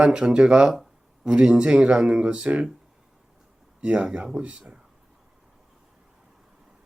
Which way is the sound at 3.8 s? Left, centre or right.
Right.